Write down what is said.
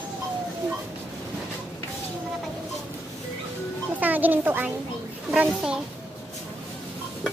Mga pang-Indian. Basta ginintuan. Bronze.